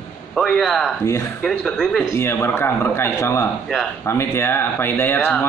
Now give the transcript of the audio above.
Oh iya. Iya. Ini juga gerimis. Iya, berkah, berkah insyaallah. Ya. Pamit ya, apa hidayat semua.